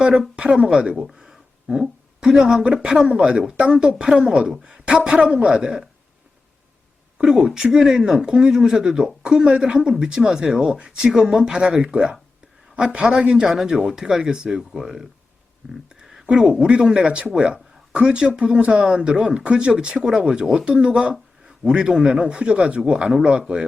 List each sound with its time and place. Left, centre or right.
0.0 s speech: centre
1.0 s a sound: centre
2.2 s speech: centre
7.2 s speech: centre
15.9 s a sound: centre
16.3 s speech: centre